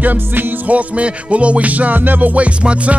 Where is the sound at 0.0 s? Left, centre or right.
Right.